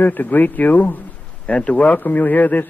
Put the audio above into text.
To greet you and to welcome you here this